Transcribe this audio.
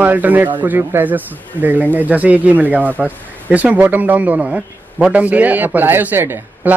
Alternate कुछ भी prices देख लेंगे। जैसे एक ही मिल गया हमारे पास, इसमें बॉटम डाउन दोनों है, बॉटम भी है, अपर प्लायो सेट है।